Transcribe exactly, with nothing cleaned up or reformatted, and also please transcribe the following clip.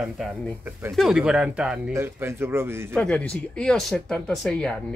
Anni. Più di quaranta anni. Eh, penso proprio di sì. Proprio di sì. Io ho settantasei anni.